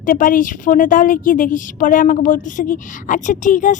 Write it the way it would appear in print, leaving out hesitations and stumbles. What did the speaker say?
পারিস ফোনে, তাহলে কি দেখিস? পরে আমাকে বলতেছে কি আচ্ছা ঠিক আছে।